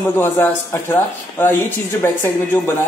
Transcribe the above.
2018। और ये चीज जो बैक साइड में जो बनाया।